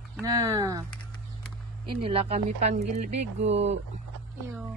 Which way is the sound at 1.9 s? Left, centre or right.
Centre.